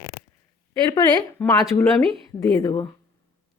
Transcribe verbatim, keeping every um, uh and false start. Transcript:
এরপরে মাছগুলো আমি দিয়ে দেবো।